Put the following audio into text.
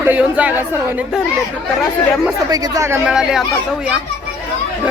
पुढे येऊन जागा सर्वांनी धरले, तर असू द्या, मस्तपैकी जागा मिळाली. आता जाऊया.